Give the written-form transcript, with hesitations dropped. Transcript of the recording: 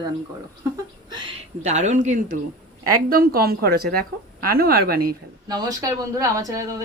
দান করো। দারুণ কিন্তু, একদম কম খরচে। দেখো, আনো আর বানিয়ে ফেলো। নমস্কার বন্ধুরা, আমার চ্যানেলে তোমাদের।